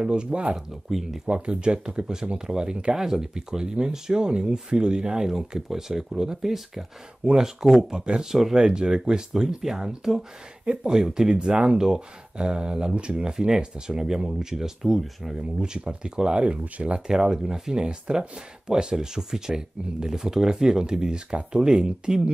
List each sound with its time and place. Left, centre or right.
0.0 s speech: right
0.8 s speech: centre
1.3 s speech: right
5.5 s speech: centre
8.0 s speech: right
8.3 s speech: centre
8.5 s speech: right
10.6 s speech: right
10.9 s speech: centre
11.5 s speech: right
11.8 s speech: centre
17.1 s speech: centre